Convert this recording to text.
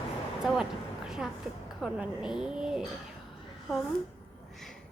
สวัสดีครับทุกคนวันนี้ ผม